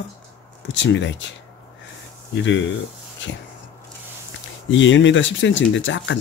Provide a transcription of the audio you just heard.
붙입니다. 이렇게. 이게 1m 10cm인데 약간.